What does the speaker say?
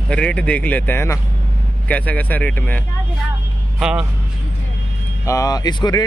Rate देख लेते हैं ना, कैसा कैसा रेट में है। हाँ इसको रेट।